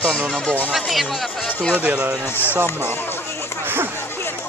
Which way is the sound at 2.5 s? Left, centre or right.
Right.